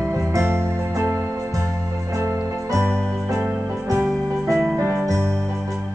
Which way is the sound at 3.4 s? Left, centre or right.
Right.